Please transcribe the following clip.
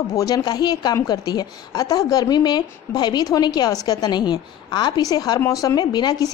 भोजन का ही एक काम करती है। अतः गर्मी में भयभीत होने की आवश्यकता नहीं है। आप इसे हर मौसम में बिना किसी।